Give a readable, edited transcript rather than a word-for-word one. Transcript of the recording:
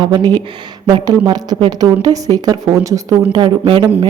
అవని బట్టలు మడత పెడుతూ ఉంటే శేఖర్ ఫోన్ చూస్తూ ఉంటాడు. మేడం.